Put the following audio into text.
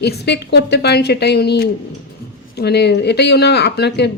Expect করতে পারেন, সেটাই উনি মানে এটাই ওনার আপনাকে।